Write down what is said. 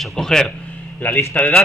Coger la lista de datos.